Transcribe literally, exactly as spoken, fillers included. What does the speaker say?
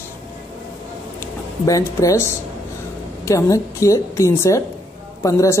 Bench press के हमने किए तीन सेट, पंद्रह से।